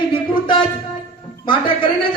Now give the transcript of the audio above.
વિકૃતતા જ માટે કરીને.